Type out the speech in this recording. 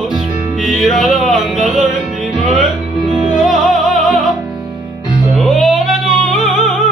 Sospira tanto sentimento. Come tu.